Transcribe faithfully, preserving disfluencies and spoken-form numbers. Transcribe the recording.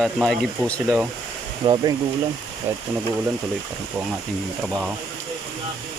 At maigib po sila oh. Grabe ang gulan. Kahit po nag-uulan, tuloy pa rin po ang ating trabaho.